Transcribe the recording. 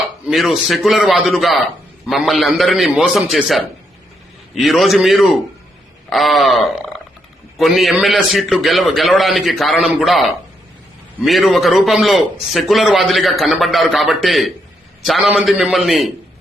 మీరు సెక్యులర్ వాదులుగా మమ్మల్ని అందరినీ మోసం చేశారు. ఈ రోజు మీరు కొన్ని ఎమ్మెల్యే సీట్లు గెలవడానికి కారణం కూడా మీరు ఒక రూపంలో సెక్యులర్ వాదులుగా కనబడ్డారు కాబట్టే చాలా మంది మిమ్మల్ని.